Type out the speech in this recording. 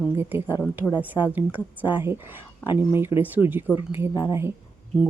घेते, कारण थोडासा अजून कच्चा आहे. आणि मग इकडे सुजी करून घेणार आहे.